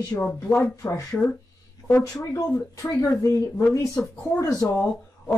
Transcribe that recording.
Your blood pressure or trigger the release of cortisol.